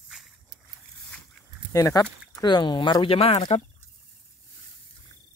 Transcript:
นี่นะครับ เครื่องมารุยาม่านะครับ